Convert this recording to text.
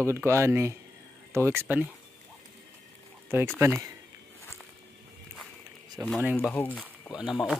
Gud ko ani 2 weeks pa ni. 2 weeks pa ni. So mo ning bahog, kuha na mao.